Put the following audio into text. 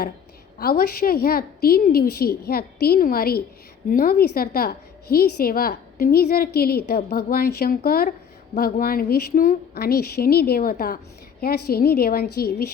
अवश्य ह्या 3 दिवशी, ह्या 3 वारी न विसरता ही सेवा तुम्ही जर केली तर भगवान शंकर, भगवान विष्णू आणि शनिदेवता ह्या शनिदेवांची.